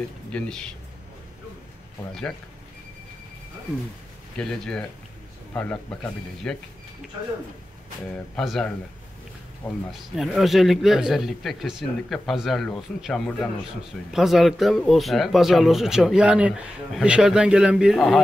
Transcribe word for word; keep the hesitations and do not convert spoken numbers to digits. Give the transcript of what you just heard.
Geniş olacak. Geleceğe parlak bakabilecek. E, pazarlı olmaz. Yani özellikle Özellikle kesinlikle pazarlı olsun, çamurdan olsun söylüyorum. Pazarlıkta olsun, Evet, pazarlı olsun. çamurdan Çam- Yani dışarıdan gelen bir